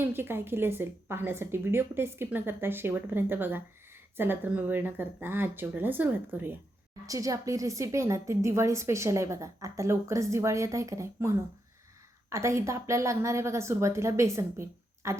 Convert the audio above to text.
नेमकी काय केली असेल पाहण्यासाठी व्हिडिओ कुठे स्किप न करता शेवटपर्यंत बघा. चला तर मग वेळ न करता आजच्या व्हिडिओला सुरुवात करूया. आजची जी आपली रेसिपी आहे ना, ती दिवाळी स्पेशल आहे बघा. आता लवकरच दिवाळी येत आहे का नाही, म्हणून आता इथं आपल्याला लागणार आहे बघा सुरुवातीला बेसन पीठ. आता.